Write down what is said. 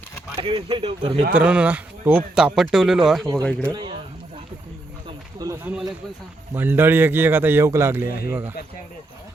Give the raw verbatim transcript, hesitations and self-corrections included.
तर मित्रांनो ना, टोप तापत ठेवलेलो आहे बघा इकडे. मंडळी एक एक आता येऊक लागली आहे बघा.